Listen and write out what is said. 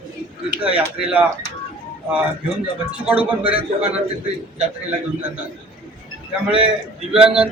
तीर्थयात्रेला घेऊन बच्चू कडू पण बऱ्याच लोकांना तीर्थयात्रेला घेऊन जातात. त्यामुळे दिव्यांगांचं.